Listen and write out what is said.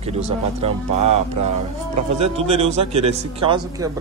Que ele usa pra trampar, pra fazer tudo, ele usa aquele. Esse caso quebrar.